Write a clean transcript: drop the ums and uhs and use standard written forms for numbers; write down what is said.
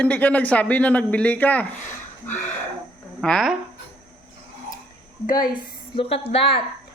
Hindi ka nagsabi na nagbili ka. Ha? Guys, look at that.